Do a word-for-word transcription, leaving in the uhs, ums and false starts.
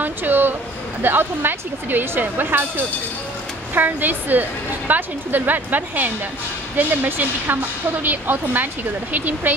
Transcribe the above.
To the automatic situation, we have to turn this button to the right, right hand. Then the machine become totally automatic. The heating plate.